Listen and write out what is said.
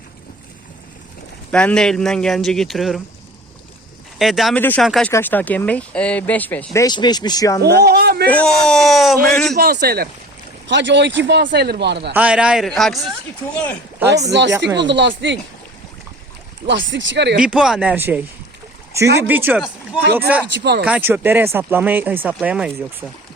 Ben de elimden gelince getiriyorum. Evet, devam ediyor şu an kaç kaçtı Hakem Bey? 5-5. 5-5'miş şu anda. Oha Mevlüt. O 2 Oo, Mevlüt. puan sayılır. Hacı o 2 puan sayılır bu arada. Hayır hayır. Haksızlık Oğlum lastik yapmayalım. buldu lastik. Lastik çıkarıyor. Bir puan her şey. Çünkü bir çöp. Yoksa 2 puan olsun. Kan çöpleri hesaplayamayız yoksa.